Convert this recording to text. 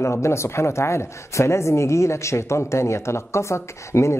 ربنا سبحانه وتعالى، فلازم يجي لك شيطان تاني يتلقفك من.